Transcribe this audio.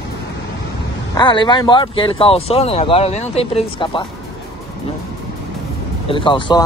Ah, ele vai embora porque ele calçou, né? Agora ali não tem perigo de escapar, né? Ele calçou lá.